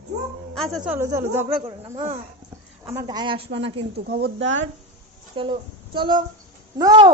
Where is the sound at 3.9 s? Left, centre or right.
Right.